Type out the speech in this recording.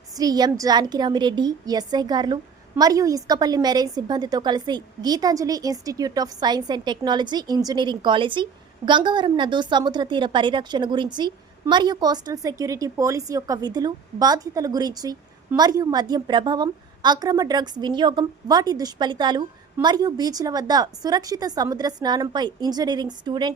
శ్రీ ఎం Janakiramireddy SI గారు మరియు Isukapalli marine సిబ్బందితో కలిసి Geethanjali Institute of Science and Technology Engineering College, Gangavaram నందు సముద్ర తీర పరిరక్షణ గురించి మరియు coastal security police యొక్క విధులు, బాధ్యతల గురించి మరియు మద్యం ప్రభావం, అక్రమ డ్రగ్స్ వినియోగం, వాటి దుష్ఫలితాలు మరియు బీచ్ల వద్ద సురక్షిత సముద్ర స్నానంపై ఇంజనీరింగ్ స్టూడెంట్.